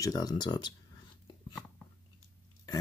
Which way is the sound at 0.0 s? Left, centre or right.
Centre.